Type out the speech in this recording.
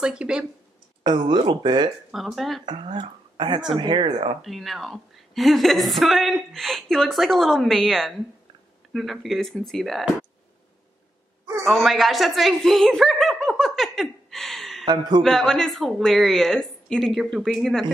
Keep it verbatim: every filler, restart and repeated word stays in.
Like you, babe? A little bit. A little bit? I don't know. I had some hair though. I know. This one, he looks like a little man. I don't know if you guys can see that. Oh my gosh, that's my favorite one. I'm pooping. That one is hilarious. You think you're pooping in that picture?